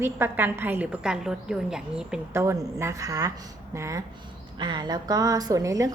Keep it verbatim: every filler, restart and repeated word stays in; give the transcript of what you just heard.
วิตประกันภัยหรือประกันรถยนต์อย่างนี้เป็นต้นนะคะนะ อ่าแล้วก็ส่วนในเรื่อง